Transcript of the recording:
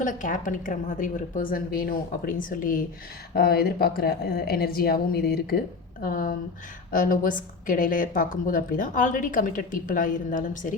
Care பண்ணிக்கிற மாதிரி ஒரு பர்சன் வேணும் அப்படின்னு சொல்லி எதிர்பார்க்குற எனர்ஜியாகவும் இது இருக்குது. லவ்வர்ஸ்க்கு இடையில பார்க்கும்போது அப்படி தான். ஆல்ரெடி கமிட்டட் பீப்புளாக இருந்தாலும் சரி.